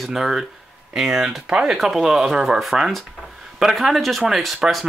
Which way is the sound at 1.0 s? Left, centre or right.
Centre.